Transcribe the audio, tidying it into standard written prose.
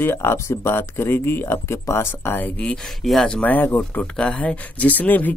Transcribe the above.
आपसे बात करेगी, आपके पास आएगी। यह आजमाया गया टोटका है, जिसने भी।